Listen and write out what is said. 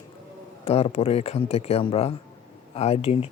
তারপরে এখান থেকে আমরা আইডেন্টিটি।